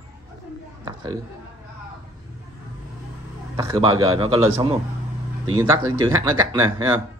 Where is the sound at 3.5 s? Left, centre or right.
Centre.